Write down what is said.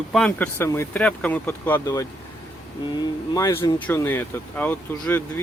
Памперсами, і тряпками подкладувати. Майже нічого не этот. А от уже дві.